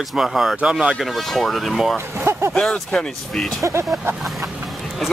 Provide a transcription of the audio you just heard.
Breaks my heart. I'm not gonna record anymore. There's Kenny's feet.